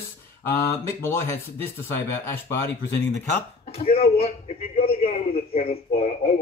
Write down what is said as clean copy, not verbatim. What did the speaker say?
Mick Molloy had this to say about Ash Barty presenting the cup. You know what? If you're going to go with a tennis player, I